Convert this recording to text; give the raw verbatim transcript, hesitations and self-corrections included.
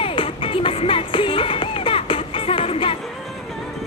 이 맛은 마치 딱 살얼음 같.